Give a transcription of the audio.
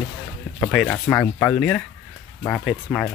ប្រភេទអាស្មៅអំពៅនេះណាបាទប្រភេទស្មៅ។